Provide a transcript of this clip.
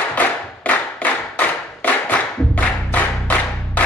(no speech)